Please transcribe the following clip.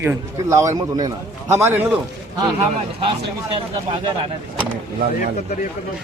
ते लावायला मग नाही ना. हा माल आहे ना तो? हा, 26 कॅरेटचा बाजार राहणार. लाल माल आहे.